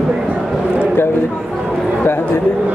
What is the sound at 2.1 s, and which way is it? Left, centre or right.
Speech, left.